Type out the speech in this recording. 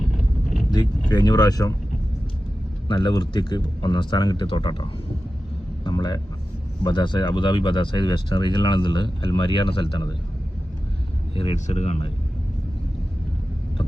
ഇത് കഴിഞ്ഞ പ്രാവശ്യം നല്ല വൃത്തിക്ക് ഒന്നാം സ്ഥാനം കിട്ടിയ തോട്ടാട്ടോ. നമ്മളെ ബദാസ, Abu Dhabi Badasaid western റീജിയനിലാണ് ഇതുള്ളത്. അൽമരിയ എന്ന സ്ഥലത്താണത്. ഈ റൈറ്റ് സൈഡ് കാണുന്നത്.